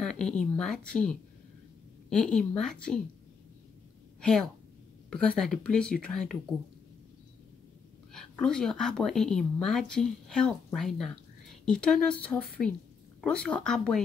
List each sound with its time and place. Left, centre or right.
0.0 s speech: centre
5.1 s speech: centre
8.1 s speech: centre